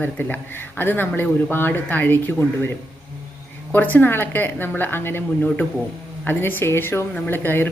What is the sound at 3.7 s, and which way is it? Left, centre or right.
A woman's voice, left.